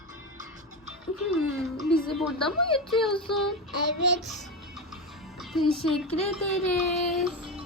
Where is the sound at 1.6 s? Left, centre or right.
Centre.